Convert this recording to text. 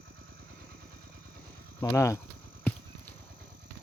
No na.